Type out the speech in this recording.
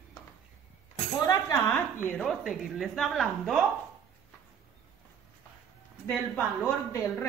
Por acá quiero seguirles hablando del valor del